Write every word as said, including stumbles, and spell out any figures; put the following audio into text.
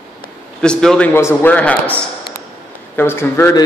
This building was a warehouse that was converted.